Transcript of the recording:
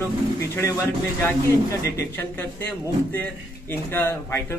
पिछड़े वर्ग में जाके इनका डिटेक्शन करते हैं, मुफ्त इनका वाइटल।